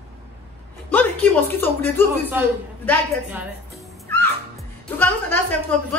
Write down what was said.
No dey kill mosquito, we dey do video. Sorry. Did I get it? Yeah. You can look at that same topic.